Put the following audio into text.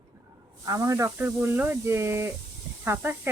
আমাকে ডক্টর বললো যে 27।